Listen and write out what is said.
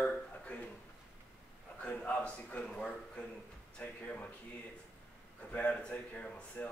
I obviously couldn't work, couldn't take care of my kids, could barely take care of myself.